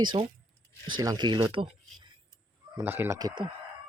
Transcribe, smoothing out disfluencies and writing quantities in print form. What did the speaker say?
So, ilang kilo to. Malaki-laki to.